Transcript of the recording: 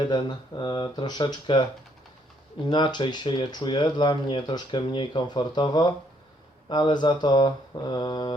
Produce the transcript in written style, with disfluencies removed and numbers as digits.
Troszeczkę inaczej się je czuje, dla mnie troszkę mniej komfortowo, ale za to.